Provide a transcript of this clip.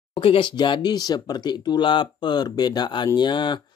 Oke guys, jadi seperti itulah perbedaannya.